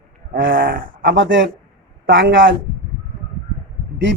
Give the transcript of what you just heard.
আমাদের টাঙ্গাইল।